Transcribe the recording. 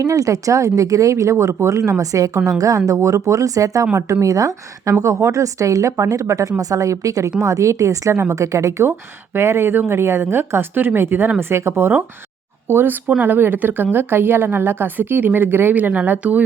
Final டச்சாக இந்த கிரேவியில் ஒரு பொருள் நம்ம சேர்க்கணுங்க. அந்த ஒரு பொருள் சேர்த்தா மட்டுமே தான் நமக்கு ஹோட்டல் ஸ்டைலில் பன்னீர் பட்டர் மசாலா எப்படி கிடைக்குமோ அதே டேஸ்ட்டில் நமக்கு கிடைக்கும். வேறு எதுவும் கிடையாதுங்க. கஸ்தூரி மேத்தி தான் நம்ம சேர்க்க போகிறோம். ஒரு ஸ்பூன் அளவு எடுத்துருக்கோங்க. கையால் நல்லா கசக்கி இதுமாரி கிரேவியில் நல்லா தூவி.